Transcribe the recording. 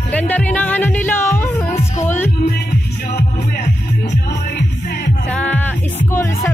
Ganda rin ang ano nila, oh, ang school. Sa school sa